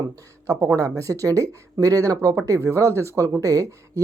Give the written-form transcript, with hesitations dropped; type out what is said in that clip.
తప్పకుండా మెసేజ్ చేయండి. మీరు ఏదైనా ప్రాపర్టీ వివరాలు తెలుసుకోవాలనుకుంటే.